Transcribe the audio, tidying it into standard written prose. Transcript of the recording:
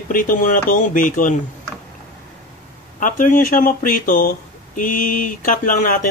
Prito muna itong bacon. After nyo siya maprito, i-cut lang natin.